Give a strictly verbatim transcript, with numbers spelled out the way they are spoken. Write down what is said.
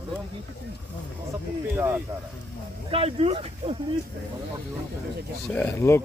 Cai duro. Cê é louco.